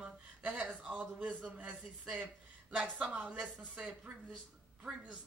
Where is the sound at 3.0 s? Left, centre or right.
Right.